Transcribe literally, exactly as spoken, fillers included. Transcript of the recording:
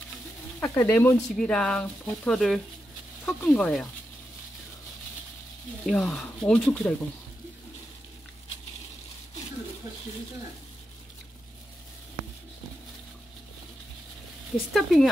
아까 레몬즙이랑 버터를 섞은 거예요. 이야, 엄청 크다 이거. Stuffing이.